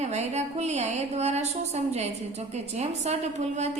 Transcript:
વાયરા ખુલ્યા એ દ્વારા શું સમજાય છે? તો કે જેમ સઢ ફૂલવાથી.